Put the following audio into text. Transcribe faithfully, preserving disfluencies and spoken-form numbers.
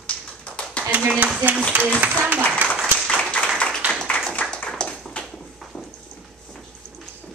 And her next dance is Samba.